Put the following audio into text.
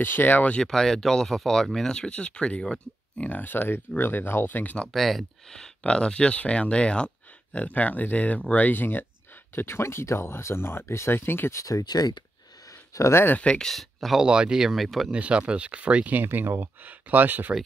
The showers, you pay $1 for 5 minutes, which is pretty good, you know, so really the whole thing's not bad. But I've just found out that apparently they're raising it to $20 a night because they think it's too cheap. So that affects the whole idea of me putting this up as free camping or close to free.